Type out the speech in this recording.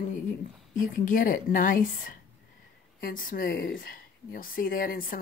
You can get it nice and smooth. You'll see that in some